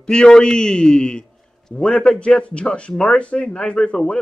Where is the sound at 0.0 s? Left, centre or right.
Centre.